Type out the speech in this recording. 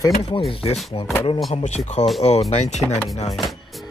Famous one is this one, but I don't know how much it costs. Oh, $19.99.